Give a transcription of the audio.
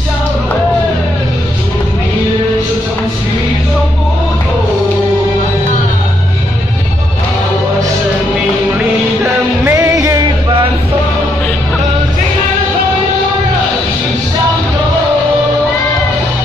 笑容，祝你人生从此与众不同。把握生命里的每一分钟，和亲爱的朋友热情相拥。